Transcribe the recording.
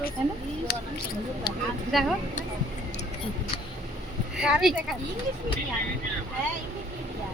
তাই না? দেখো।